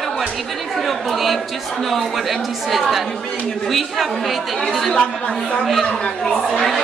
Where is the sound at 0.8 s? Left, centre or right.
Centre.